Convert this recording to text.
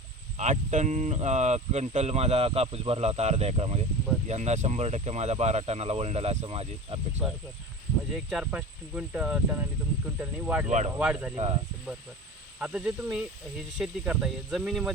8 ton quintal माझा कापूस भरला होता अर्ध्या एकरामध्ये. यंदा 100% माझा 12 टनाला वळंडला असं माझी अपेक्षा आहे. बरं, म्हणजे एक 4-5 टनांनी तुम्ही क्विंटलनी वाढ वाढ झाली म्हणायचं. बरं. आता जे तुम्ही हे जी शेती करताय जमिनीमध्ये.